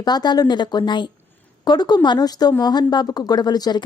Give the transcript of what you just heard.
వివాదాలు నెలకొన్నాయి. కొడుకు మనోజ్తో మోహన్ బాబుకు గొడవలు జరిగాయి.